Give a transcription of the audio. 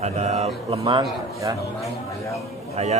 Ada lemang ya. Lemang, ayam.